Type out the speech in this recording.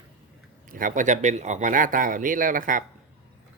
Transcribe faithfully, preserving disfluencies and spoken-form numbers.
นะครับก็จะเป็นออกมาหน้าตาแบบนี้แล้วนะครับ